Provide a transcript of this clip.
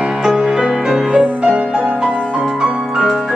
(no speech)